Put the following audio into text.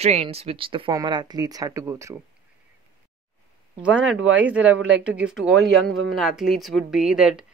Which the former athletes had to go through. One advice that I would like to give to all young women athletes would be that